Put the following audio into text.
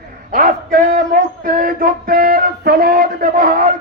আজকে মুক্তিযুদ্ধের সনদ ব্যবহার।